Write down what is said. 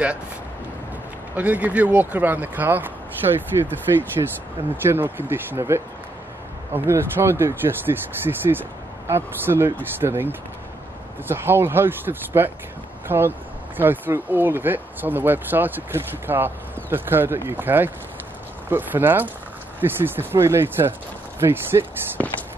Depth. I'm going to give you a walk around the car, show you a few of the features and the general condition of it. I'm going to try and do it justice because this is absolutely stunning. There's a whole host of spec, can't go through all of it. It's on the website at countrycar.co.uk. But for now, this is the 3 litre V6.